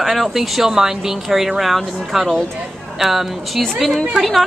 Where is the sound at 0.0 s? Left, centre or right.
Centre.